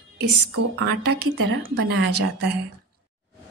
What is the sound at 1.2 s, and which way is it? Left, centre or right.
Speech, right.